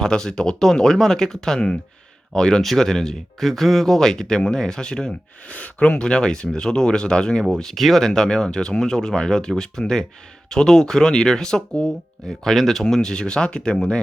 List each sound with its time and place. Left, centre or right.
0.0 s speech: centre
5.5 s speech: left
6.0 s speech: centre